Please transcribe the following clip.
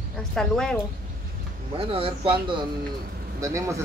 Hasta luego. Bueno, a ver cuándo venimos.